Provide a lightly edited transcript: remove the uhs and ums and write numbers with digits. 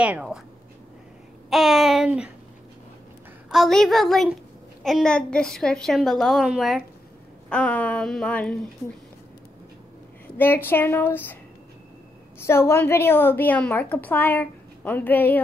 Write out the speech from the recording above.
Channel. And I'll leave a link in the description below on where on their channels. So one video will be on Markiplier, one video